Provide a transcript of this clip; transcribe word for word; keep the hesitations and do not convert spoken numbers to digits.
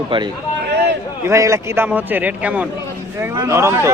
পারি। কি ভাই, এগুলা কি দাম হচ্ছে? রেট কেমন? নরম তো।